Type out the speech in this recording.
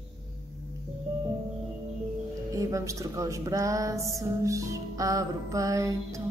E vamos trocar os braços, abre o peito.